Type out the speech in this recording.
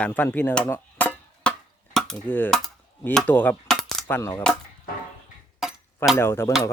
การฟันพินนะครับเนาะ นี่คือมีตัวครับฟันเอาครับ ฟันแล้วถ้าเบิ่งเอาครับ